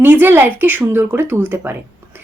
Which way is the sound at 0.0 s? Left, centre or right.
Right.